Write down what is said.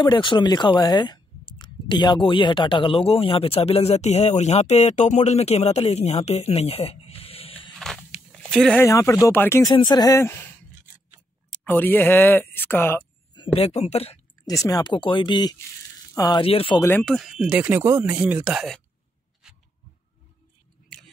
बड़े अक्षरों में लिखा हुआ है टियागो। ये है टाटा का लोगो। यहाँ पे चाबी लग जाती है और यहाँ पे टॉप मॉडल में कैमरा था लेकिन यहाँ पे नहीं है। फिर है यहाँ पर दो पार्किंग सेंसर है और ये है इसका बैक बम्पर, जिसमें आपको कोई भी rear fog lamp देखने को नहीं मिलता है।